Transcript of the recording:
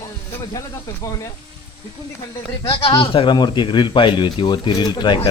इंस्टाग्रामवरती एक रील पाहिली होती व ती रील ट्राय.